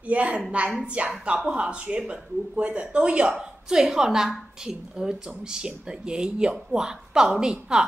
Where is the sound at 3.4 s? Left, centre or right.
Centre.